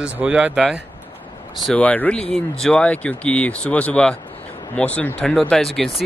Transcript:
हो जाता है। सो I really enjoy क्योंकि सुबह सुबह मौसम ठंड होता है। You can see.